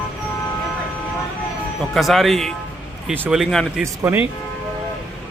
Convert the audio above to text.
ఒక్కసారి ఈ శివలింగాన్ని తీసుకొని.